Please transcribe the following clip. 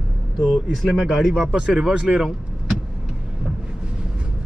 तो इसलिए मैं गाड़ी वापस से रिवर्स ले रहा हूँ।